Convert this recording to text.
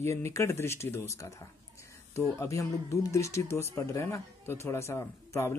ये निकट दृष्टि दोष का था। तो अभी हम लोग दूर दृष्टि दोष पढ़ रहे हैं ना, तो थोड़ा सा प्रॉब्लम।